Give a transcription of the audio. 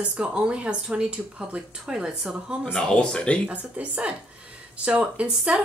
Only has 22 public toilets, so the homeless In the whole city? That's what they said. So instead